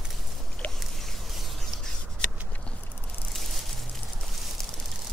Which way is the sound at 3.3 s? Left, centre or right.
Centre.